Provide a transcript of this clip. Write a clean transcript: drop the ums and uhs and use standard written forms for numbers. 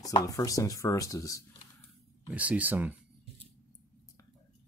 So the first things first is we see some